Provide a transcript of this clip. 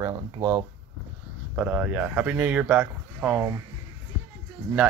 Around 12. But yeah, Happy New Year back home. Not.